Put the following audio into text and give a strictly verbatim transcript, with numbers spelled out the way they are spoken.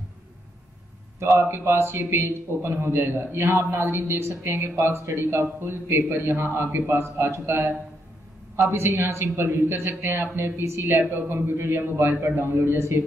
तो आपके पास ये पेज ओपन हो जाएगा। यहाँ आप नाज़रीन देख सकते हैं कि पाक स्टडी का फुल पेपर यहाँ आपके पास आ चुका है। आप इसे यहाँ सिंपल रीड कर सकते हैं, अपने PC, laptop, computer या मोबाइल पर डाउनलोड या सेव।